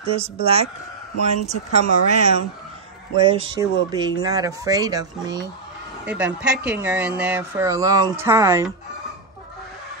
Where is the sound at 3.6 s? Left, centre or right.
Centre.